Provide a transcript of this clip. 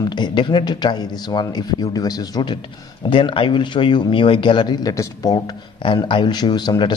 Definitely try this one if your device is rooted. Then I will show you MIUI Gallery latest port, and I will show you some latest.